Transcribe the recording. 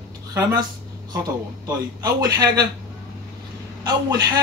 خمس خطوات. طيب أول حاجة.